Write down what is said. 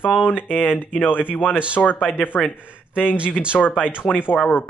Phone, and you know, if you want to sort by different things, you can sort by 24-hour.